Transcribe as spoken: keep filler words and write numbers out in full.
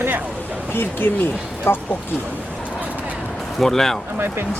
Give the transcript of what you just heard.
เนี่ย Please give me ต๊อกบกกี หมดแล้ว ทำไมเป็น